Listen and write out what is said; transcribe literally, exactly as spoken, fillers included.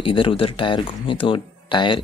इधर उधर टायर घूमे तो टायर।